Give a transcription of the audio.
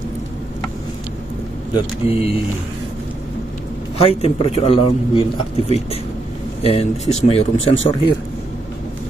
That the high temperature alarm will activate. And this is my room sensor here.